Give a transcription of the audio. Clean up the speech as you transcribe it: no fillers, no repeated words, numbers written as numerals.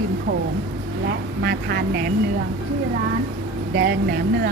ริมโขงและมาทานแหนมเนืองที่ร้านแดงแหนมเนือง